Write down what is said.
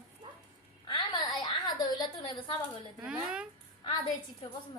আমার আহাদে হইলা তো না, সাবা হইলে তো না। আদে চিত্র পছন্দ।